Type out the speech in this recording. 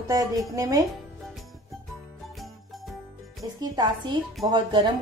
होता है देखने में। इसकी तासीर बहुत गर्म।